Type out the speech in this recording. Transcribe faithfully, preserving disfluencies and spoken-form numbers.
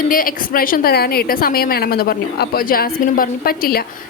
Explanation തരാനായിട്ട് സമയം വേണമെന്ന് പറഞ്ഞു. അപ്പോൾ ജാസ്മിനും പറഞ്ഞു, പറ്റില്ല.